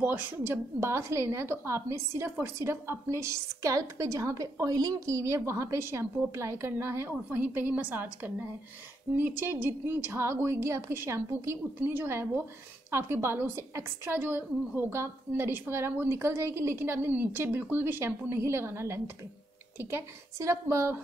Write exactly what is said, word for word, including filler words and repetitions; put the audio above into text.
Wash जब bath लेना है तो आपने सिर्फ और सिर्फ अपने स्कैल्प पे जहाँ पे ऑयलिंग की हुई है वहाँ पे शैम्पू अप्लाई करना है और वहीं पे ही मसाज करना है। नीचे जितनी झाग होएगी आपके शैम्पू की उतनी जो है वो आपके बालों से एक्स्ट्रा जो होगा नरिश वगैरह वो निकल जाएगी, लेकिन आपने नीचे बिल्कुल भी शैम्पू नहीं लगाना लेंथ पे, ठीक है। सिर्फ।